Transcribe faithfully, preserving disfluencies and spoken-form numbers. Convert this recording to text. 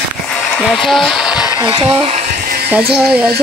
Jeg tager, jeg tager, jeg tager, jeg tager.